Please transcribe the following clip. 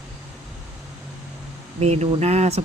เมนูหน้า